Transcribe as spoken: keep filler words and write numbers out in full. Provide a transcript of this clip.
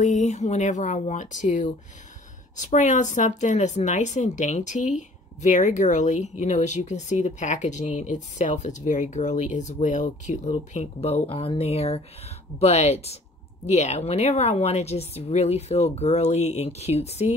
Whenever I want to spray on something that's nice and dainty, very girly, you know, as you can see, the packaging itself is very girly as well. Cute little pink bow on there. But yeah, whenever I want to just really feel girly and cutesy,